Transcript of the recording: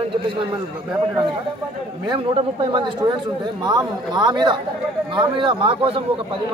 అని చెప్పేసి మిమ్మల్ని భయపెట్టడానికి మేము 130 మంది స్టూడెంట్స్ ఉంటే మా మీద మా కోసం ఒక 10.